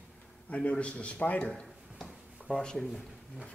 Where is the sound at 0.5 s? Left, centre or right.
Left.